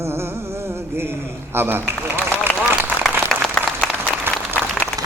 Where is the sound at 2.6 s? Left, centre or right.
Right.